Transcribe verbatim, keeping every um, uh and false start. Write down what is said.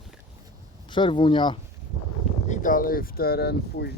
Przerwunia i dalej w teren później.